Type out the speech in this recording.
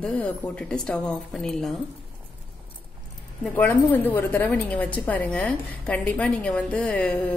போட்டுட்டு stove off பண்ணிடலாம். இந்த குழம்பு வந்து ஒரு தடவை நீங்கள் வச்சு பாருங்கள். கண்டிப்பாக நீங்கள் வந்து